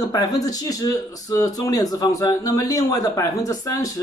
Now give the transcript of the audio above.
70%是中链脂肪酸，那么另外的30%